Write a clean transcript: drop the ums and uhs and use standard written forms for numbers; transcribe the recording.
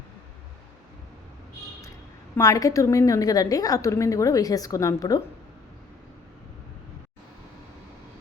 మామిడికాయ తురిమింది ఉంది కదండి, ఆ తురిమింది కూడా వేసేసుకుందాం ఇప్పుడు.